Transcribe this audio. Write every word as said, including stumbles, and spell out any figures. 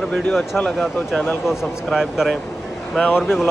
Video अच्छा लगा तो चैनल को सब्सक्राइब करें। मैं और भी।